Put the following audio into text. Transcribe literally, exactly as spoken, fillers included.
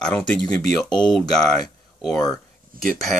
I don't think you can be an old guy or get past.